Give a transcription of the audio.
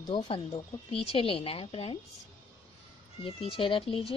दो फंदों को पीछे लेना है फ्रेंड्स, ये पीछे रख लीजिए।